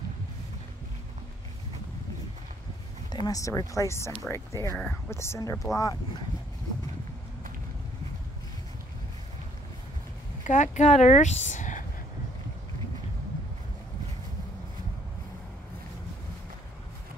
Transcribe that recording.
They must have replaced some brick there with cinder block. Got gutters.